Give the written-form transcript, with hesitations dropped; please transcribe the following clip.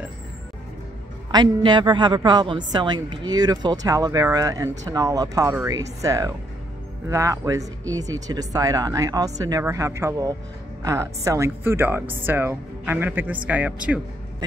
I never have a problem selling beautiful Talavera and Tonala pottery, so that was easy to decide on. I also never have trouble selling food dogs, so I'm going to pick this guy up too.